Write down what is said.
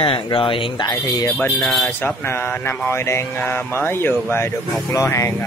Rồi hiện tại thì bên shop Nam Oi đang mới vừa về được một lô hàng.